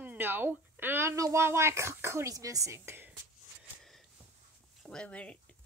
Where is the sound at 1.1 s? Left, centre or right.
Right.